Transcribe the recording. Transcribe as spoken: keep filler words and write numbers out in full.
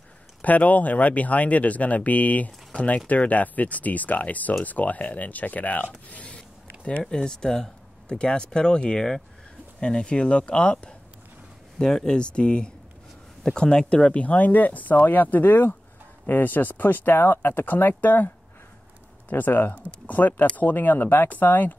pedal, and right behind it is gonna be connector that fits these guys. So let's go ahead and check it out. There is the, the gas pedal here, and if you look up, there is the, the connector right behind it. So all you have to do is just push down at the connector. There's a clip that's holding on the back side.